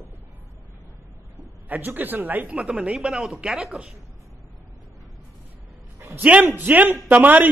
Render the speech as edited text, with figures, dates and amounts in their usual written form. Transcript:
Education લાઈફમાં તમે નહીં બનાવો તો ક્યારે કરશો? જેમ જેમ તમારી